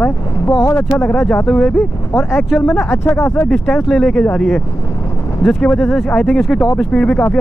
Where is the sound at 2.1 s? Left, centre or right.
Left.